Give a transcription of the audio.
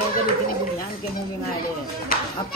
इतनी बुधियान के मुंह में आए। अब।